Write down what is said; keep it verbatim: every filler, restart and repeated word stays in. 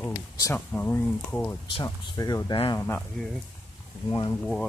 Oh, chump Marine Corps chumps fell down out here. One war.